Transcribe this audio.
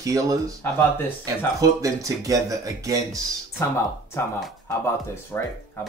Healers. How about this? And put them together against. Time out. Time out. How about this, right? How